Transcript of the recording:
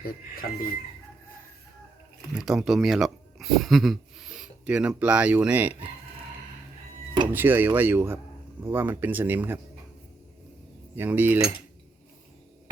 คันดี ไม่ต้องตัวเมียหรอก เจอน้ำปลาอยู่แน่ ผมเชื่ออยู่ว่าอยู่ครับ เพราะว่ามันเป็นสนิมครับ ยังดีเลย